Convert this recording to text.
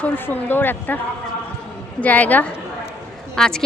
খুব সুন্দর একটা জায়গা। আজকে।